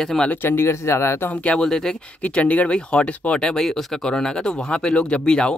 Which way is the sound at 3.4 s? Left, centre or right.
Centre.